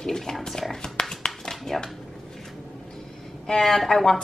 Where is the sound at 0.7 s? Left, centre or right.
Centre.